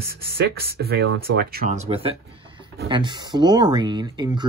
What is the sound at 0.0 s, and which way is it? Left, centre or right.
Speech, right.